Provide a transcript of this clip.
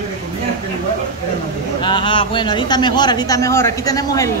Ajá, bueno, ahorita mejor, ahorita mejor. Aquí tenemos el